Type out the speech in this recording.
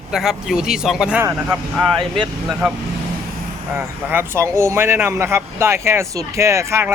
นะครับอยู่ที่ 2,500นะครับ RMS นะครับ นะครับ2โอห์มไม่แนะนำนะครับ ได้แค่สุดแค่ข้างละ